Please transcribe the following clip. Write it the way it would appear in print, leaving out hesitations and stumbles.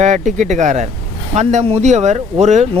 டிக்கெட்டுக்காரர். அந்த முதியவர் ஒரு